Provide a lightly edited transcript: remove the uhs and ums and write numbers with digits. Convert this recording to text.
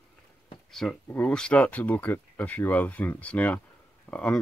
So we'll start to look at a few other things. Now, I'm